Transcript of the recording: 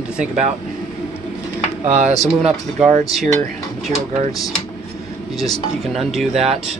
To think about. So moving up to the guards here, material guards, you can undo that.